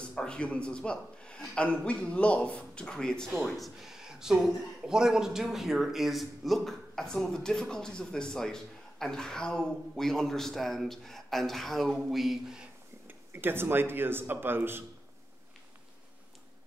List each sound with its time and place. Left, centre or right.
0.0 s a man's voice: centre
13.0 s speech: right